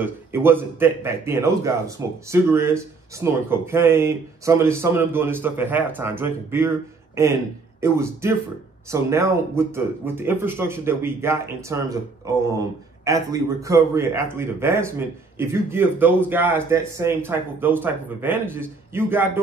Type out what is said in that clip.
It wasn't that back then. Those guys were smoking cigarettes, snorting cocaine. Some of them doing this stuff at halftime, drinking beer, and it was different. So now with the infrastructure that we got in terms of athlete recovery and athlete advancement, if you give those guys those type of advantages, you got